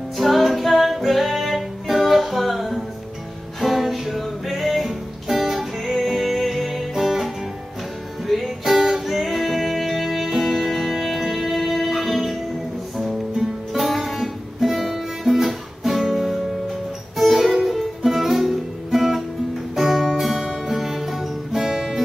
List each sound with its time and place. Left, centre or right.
0.2 s music: centre
8.3 s music: centre